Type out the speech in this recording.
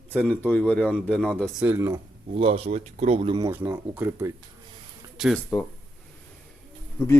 Це не той варіант, де треба сильно влажувати. Кровлю можна укріпити чисто.